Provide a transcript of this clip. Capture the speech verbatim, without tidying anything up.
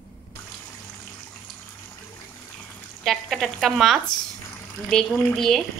টাটকা টাটকা মাছ বেগুন দিয়ে।